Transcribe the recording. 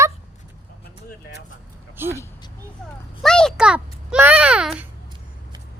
มันมืดแล้วค่ะกลับบ้าน ไม่กลับมา